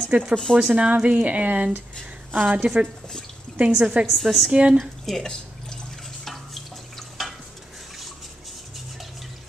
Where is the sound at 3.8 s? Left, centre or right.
Right.